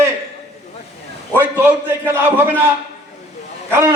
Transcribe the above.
ওই দৌড় দেখে লাভ হবে না, কারণ।